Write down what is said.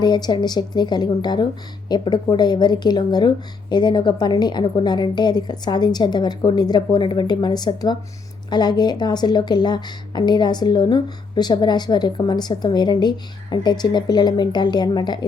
కార్యాచరణ శక్తిని కలిగి ఉంటారు. ఎప్పుడు కూడా ఎవరికి లొంగరు. ఏదైనా ఒక పనిని అనుకున్నారంటే అది సాధించేంత వరకు నిద్రపోనటువంటి మనస్తత్వం. అలాగే రాసుల్లోకెల్లా అన్ని రాసుల్లోనూ వృషభ రాశి వారి యొక్క మనస్తత్వం వేరండి. అంటే చిన్నపిల్లల మెంటాలిటీ అనమాట.